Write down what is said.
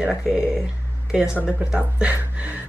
Que ya se han despertado.